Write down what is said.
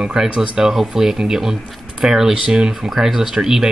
On Craigslist though, hopefully I can get one fairly soon from Craigslist or eBay.